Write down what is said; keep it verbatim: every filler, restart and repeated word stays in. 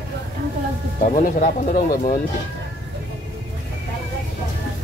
Bangun sarapan dong, bangun.